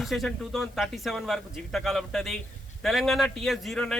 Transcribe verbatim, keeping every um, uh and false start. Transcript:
Registration two thousand thirty seven వరకు జీవితకాలం ఉంటుంది. Telangana TS zero nine.